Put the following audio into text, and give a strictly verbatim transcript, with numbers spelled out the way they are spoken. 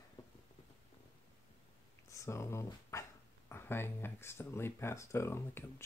So, I accidentally passed out on the couch.